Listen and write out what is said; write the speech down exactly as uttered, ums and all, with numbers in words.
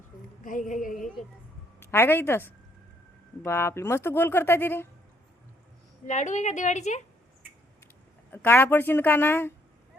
घाई घाई घाई घाई करते. आहे का इथंच? बापले, मस्त गोल करताय ते रे. लाडू आहे का दिवाळीचे? काळा पडशील का ना?